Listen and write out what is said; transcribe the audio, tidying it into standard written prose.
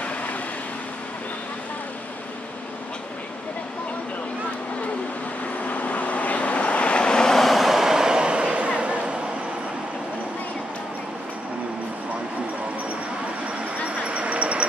And then 5 feet all the way.